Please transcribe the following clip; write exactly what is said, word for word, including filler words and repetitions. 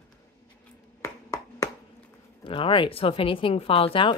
All right, so if anything falls out,